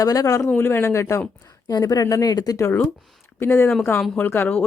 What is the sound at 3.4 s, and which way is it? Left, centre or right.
Speech, left.